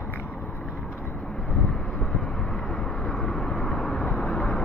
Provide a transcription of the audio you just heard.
(no speech)